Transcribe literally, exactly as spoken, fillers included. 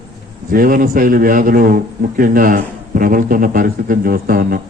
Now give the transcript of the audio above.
జీవనశైలి వ్యాధులు ముఖ్యంగా ప్రబలుతున్న పరిస్థితిని చూస్తూ ఉన్నాం.